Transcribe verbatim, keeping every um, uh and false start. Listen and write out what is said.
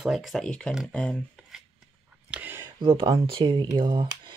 Flakes that you can um, rub onto your.